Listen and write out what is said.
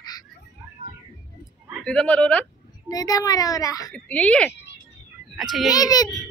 Rhythm Arora. Rhythm Arora. यही है? अच्छा, यही है।